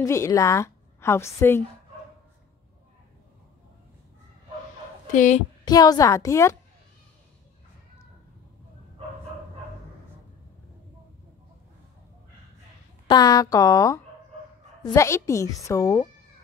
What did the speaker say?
Vị là học sinh. Thì theo giả thiết ta có dãy tỷ số.